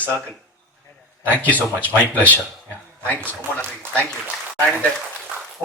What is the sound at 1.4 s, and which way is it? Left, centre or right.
A man's voice, left.